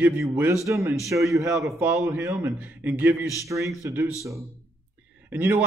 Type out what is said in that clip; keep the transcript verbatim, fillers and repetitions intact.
Give you wisdom and show you how to follow him and, and give you strength to do so. And you know,